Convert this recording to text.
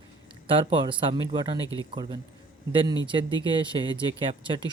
তারপর সাবমিট বাটনে ক্লিক করবেন। দেন নিচের দিকে এসে যে ক্যাপচাটি